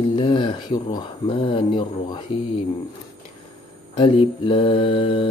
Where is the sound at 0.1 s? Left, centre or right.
Centre.